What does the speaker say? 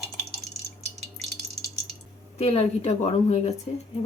তেল আর ঘিটা গরম হয়ে গেছে।